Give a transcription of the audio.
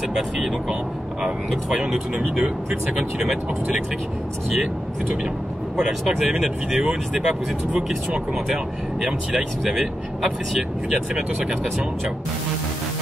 Cette batterie et donc en octroyant une autonomie de plus de 50 km en tout électrique, ce qui est plutôt bien. Voilà, j'espère que vous avez aimé notre vidéo. N'hésitez pas à poser toutes vos questions en commentaire et un petit like si vous avez apprécié. Je vous dis à très bientôt sur Cars Passion. Ciao.